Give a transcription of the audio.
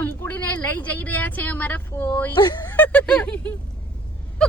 જમકુડીને લઈ જઈ રહ્યા છે અમારા ફોઈ.